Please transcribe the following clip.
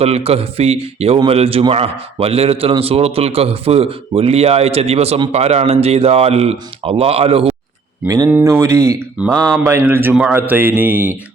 കഹ്ഫി യൗമൽ ജുമുഅ, വല്ലൊരുത്തരും സൂറത്തുൽ കഹ്ഫ് വെള്ളിയാഴ്ച ദിവസം പാരായണം ചെയ്താൽ അല്ലാഹു മിനന്നൂരി മാ ബൈനൽ ജുമുഅത്തൈനി.